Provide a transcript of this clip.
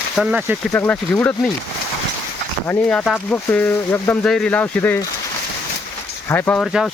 तणनाशक, कीटकनाशक हे उडत नाही. आणि आता आपण बघतोय, एकदम जहरीला औषध आहे, हाय पॉवरचे औषध.